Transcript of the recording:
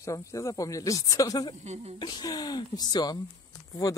Все, все запомнили рецепт. Все. Воду.